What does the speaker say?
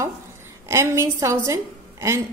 M means 1000 and